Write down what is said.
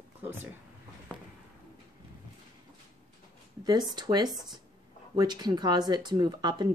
Closer. This twist, which can cause it to move up and